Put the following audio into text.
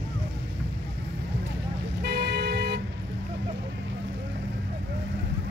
(no speech)